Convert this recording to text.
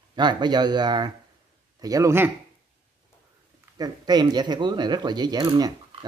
Rồi bây giờ thầy vẽ luôn ha. Các em vẽ theo hướng này rất là dễ vẽ luôn nha.